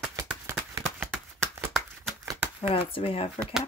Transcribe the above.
What else do we have for Capricorn?